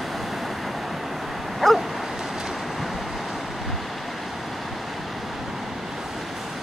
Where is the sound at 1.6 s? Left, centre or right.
Centre.